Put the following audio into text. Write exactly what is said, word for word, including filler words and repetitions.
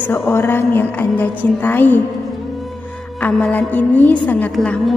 Seorang yang Anda cintai. Amalan ini sangatlah mudah.